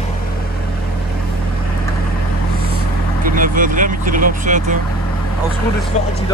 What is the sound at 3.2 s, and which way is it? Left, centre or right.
Vehicle, right.